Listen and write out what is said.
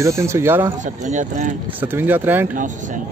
0311 5763 5763 937۔